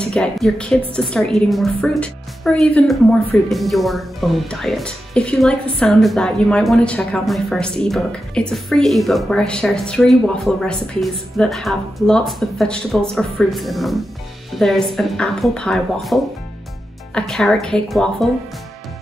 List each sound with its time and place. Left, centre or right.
0.0 s a woman's voice: centre